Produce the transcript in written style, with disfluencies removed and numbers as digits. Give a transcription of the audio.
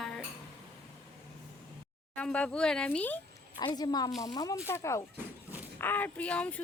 আর বাবু আর আমি, আর এই যে মাম্মাম, মাম্মাম তাকাও, আর প্রিয়ম।